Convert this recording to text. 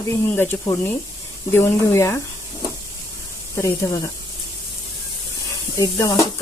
हिंगाची फोडणी देऊन घेऊया. तर इथं बघा, एकदम असं.